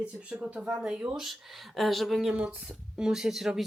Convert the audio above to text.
Wiecie, przygotowane już, żeby nie móc musieć robić.